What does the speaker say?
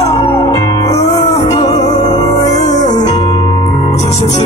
Chociaż się.